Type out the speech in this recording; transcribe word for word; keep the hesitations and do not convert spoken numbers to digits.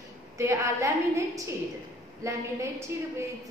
They are laminated, laminated with.